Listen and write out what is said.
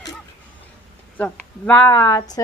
So, warte.